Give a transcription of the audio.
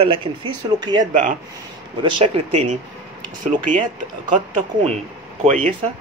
لكن في سلوكيات بقى، وده الشكل التاني، سلوكيات قد تكون كويسة.